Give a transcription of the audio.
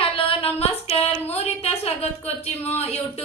Hello, ନମସ୍କାର, ମୁଁ ରୀତା ସ୍ୱାଗତ କରୁଛି ମୋ ୟୁଟ୍ୟୁବ।